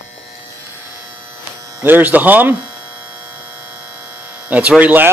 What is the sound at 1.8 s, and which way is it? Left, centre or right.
Speech, right.